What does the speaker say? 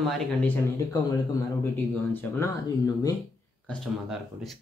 மாதிரி கண்டிஷன் இருக்கவங்களுக்கு மறுபடியும் டிபி வந்துச்சு அப்படின்னா அது இன்னுமே கஷ்டமாக தான் இருக்கும், ரிஸ்க்.